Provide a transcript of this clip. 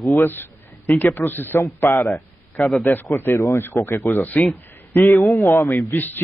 Ruas em que a procissão para cada 10 quarteirões, qualquer coisa assim, e um homem vestido.